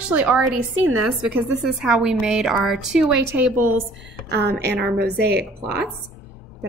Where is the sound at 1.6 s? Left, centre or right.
Centre.